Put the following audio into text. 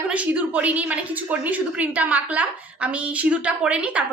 এখনো সিঁদুর পরিনি, মানে কিছু করিনি, শুধু ক্রিমটা মাখলাম। আমি সিঁদুরটা পরে নিই, তারপর।